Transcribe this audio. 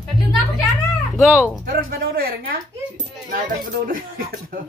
Go. Terus padudoy nga. Naitang padudoy.